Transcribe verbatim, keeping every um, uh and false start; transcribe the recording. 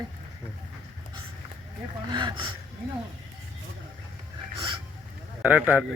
Correct.